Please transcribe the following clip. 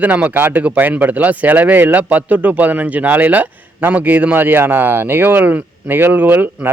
நம்ம காட்டுக்கு பயன்படுத்தலாம். செலவே இல்லை. 10 to 15 நாளையில் நமக்கு இது மாதிரியான நிகழ்வுகள்.